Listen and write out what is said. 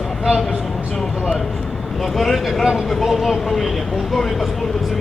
Архангельському Максиму Миколайовичу. Нагородити грамотою головного управління полковника служби.